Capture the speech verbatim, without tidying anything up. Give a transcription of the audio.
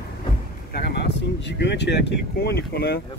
Cara, massa, hein? Gigante, é aquele cônico, né?